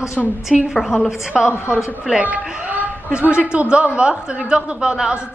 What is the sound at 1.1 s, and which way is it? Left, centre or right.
A woman's voice, centre.